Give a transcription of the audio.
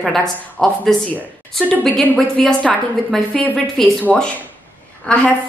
Products of this year. So to begin with, we are starting with my favorite face wash. I have